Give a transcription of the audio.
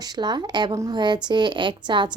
মশলা এবং হয়েছে 1 চা।